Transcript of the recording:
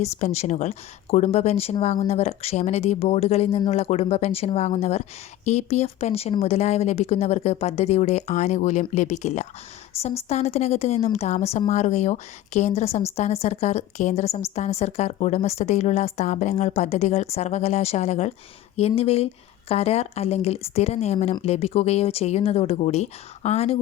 പെൻഷനുകൾ, കുടുംബ പെൻഷൻ വാങ്ങുന്നവർ, ക്ഷേമനിധി ബോർഡുകളിൽ നിന്നുള്ള കുടുംബ പെൻഷൻ വാങ്ങുന്നവർ, EPF pension മുതലായവ ലഭിക്കുന്നവർക്ക് പദ്ധതിയുടെ ആനുകൂല്യം ലഭിക്കില്ല. സംസ്ഥാനത്തിനകത്ത് നിന്നും താമസം മാറുകയോ കേന്ദ്ര സംസ്ഥാന സർക്കാർ, കേന്ദ്ര സംസ്ഥാന സർക്കാർ ഉടമസ്ഥതയിലുള്ള സ്ഥാപനങ്ങൾ, പദ്ധതികൾ, സർവകലാശാലകൾ എന്നിവയിൽ കരാർ അല്ലെങ്കിൽ സ്ഥിര നിയമനം ലഭിക്കുകയോ ചെയ്യുന്നതോടുകൂടി.